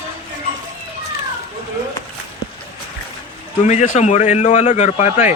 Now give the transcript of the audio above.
तुम्ही जे समोर येल्लोवालं घर पाहताय.